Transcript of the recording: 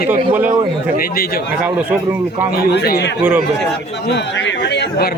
તો જ બોલે હોય ને. કહી દેજો. નકર આવડો છોકરાનું કામ હજી ઉકલ્યું નથી બરોબર.